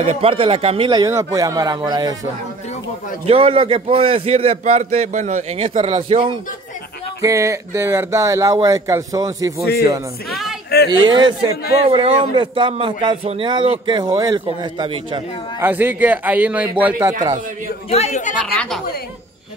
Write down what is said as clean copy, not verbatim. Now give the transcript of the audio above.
De parte de la Camila, yo no puedo llamar amor a eso. Yo lo que puedo decir de parte, bueno, en esta relación, que de verdad el agua de calzón sí funciona. Sí. Y ese pobre hombre está más calzoneado que Joel con esta bicha. Así que ahí no hay vuelta atrás. Yo hice lo que pude.